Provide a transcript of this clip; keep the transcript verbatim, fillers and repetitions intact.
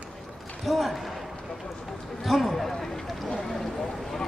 とは友。